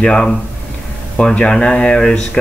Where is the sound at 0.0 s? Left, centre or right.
Centre.